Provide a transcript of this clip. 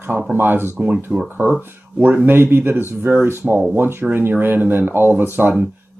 Compromise is going to occur, or it may be that it's very small. Once you're in, you're in, and then all of a sudden,